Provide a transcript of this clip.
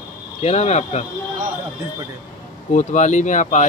क्या नाम है आपका? अवधेश पटेल। कोतवाली में आप आए।